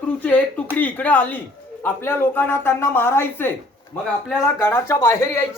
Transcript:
शत्रूची एक तुकडी इकडे आली, आपल्या लोकांना त्यांना मारायचे, मग आपल्याला गडाच्या बाहेर यायचे.